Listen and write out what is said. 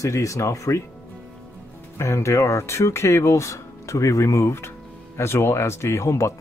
LCD is now free, and there are two cables to be removed, as well as the home button.